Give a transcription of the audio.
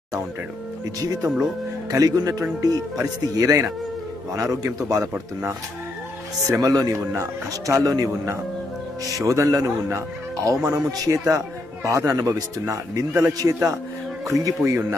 ఉంటాడు. నీ జీవితంలో కలిగి ఉన్నటువంటి పరిస్థితి ఏదైనా, అనారోగ్యంతో బాధపడుతున్నా, శ్రమలో నీవున్నా, కష్టాల్లో నీవున్నా, శోధనలో నువ్వున్నా, అవమానము చేత బాధను అనుభవిస్తున్నా, నిందల చేత కృంగిపోయి ఉన్నా.